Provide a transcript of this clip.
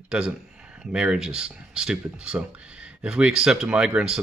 Marriage is stupid. So if we accept migrants